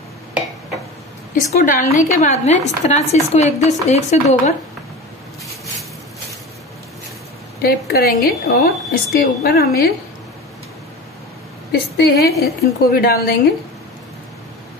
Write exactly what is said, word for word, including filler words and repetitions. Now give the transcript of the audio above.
इसको डालने के बाद में इस तरह से इसको एक दो एक से दो बार टैप करेंगे और इसके ऊपर हम ये पिस्ते हैं इनको भी डाल देंगे।